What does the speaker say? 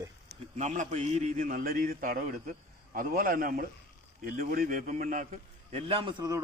നമ്മളപ്പോൾ ഈ രീതി നല്ല രീതിയിൽ തടവെടുത്ത് അതുപോലെ തന്നെ നമ്മൾ എല്ലുപൊടി, വേപ്പും പിണ്ണാക്ക് എല്ലാ മിശ്രിതത്തോടും.